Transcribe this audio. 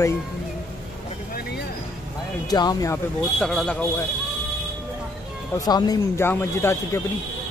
जाम यहाँ पे बहुत तगड़ा लगा हुआ है और सामने ही जामा मस्जिद आ चुकी है अपनी।